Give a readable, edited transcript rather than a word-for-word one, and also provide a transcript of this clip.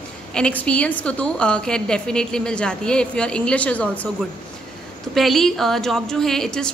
And experience को तो खैर डेफिनेटली मिल जाती है if your English is also good. तो पहली जॉब जो है it is.